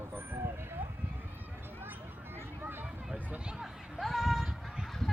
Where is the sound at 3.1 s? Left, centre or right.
Centre.